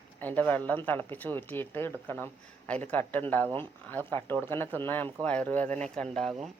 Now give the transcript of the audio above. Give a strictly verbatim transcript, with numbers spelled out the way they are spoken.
അതിന്റെ വെള്ളം തിളപ്പിച്ച് ഊറ്റിയിട്ട് എടുക്കണം. അതിൽ കട്ടുണ്ടാകും. അത് കട്ട് കൊടുക്കണ തിന്നാൽ നമുക്ക് വയറുവേദനയൊക്കെ ഉണ്ടാകും.